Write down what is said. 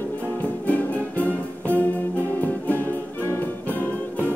(no speech)